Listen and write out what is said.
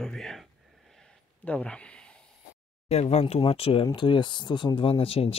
Robię. Dobra. Jak wam tłumaczyłem, tu są dwa nacięcia.